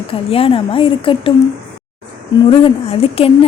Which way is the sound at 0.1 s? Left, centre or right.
Left.